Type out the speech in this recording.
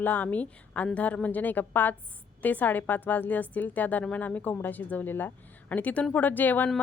आम्ही अंधार म्हणजे नाही का 5 ते 5:30 वाजले असतील त्या दरम्यान आम्ही कोंबडा शिजवलेला आणि तिथून पुढं जेवण.